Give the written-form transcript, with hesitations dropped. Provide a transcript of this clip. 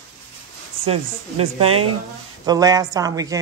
Since Miss Payne, the last time we came.